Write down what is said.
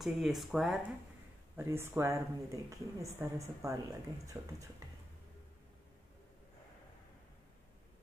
ये स्क्वायर है और ये स्क्वायर में देखिए इस तरह से पर्ल लगे छोटे छोटे।